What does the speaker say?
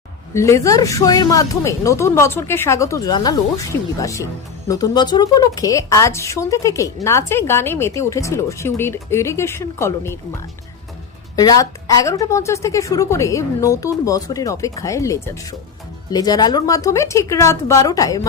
Laser show এর মাধ্যমে নতুন বছরকে স্বাগত জানালো সিউড়িবাসী। নতুন বছর উপলক্ষে আজ সন্ধ্যে থেকেই নাচে গানে মেতে উঠেছিল সিউড়ির ইরিগেশন কলোনির মাঠ। রাত 11:50 থেকে শুরু করে নতুন বছরের অপেক্ষায় laser show. Laser আলোর মাধ্যমে ঠিক রাত 12টায়।